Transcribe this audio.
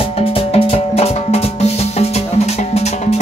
(no speech)